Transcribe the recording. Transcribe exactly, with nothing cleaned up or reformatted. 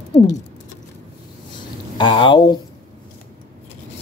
Ow.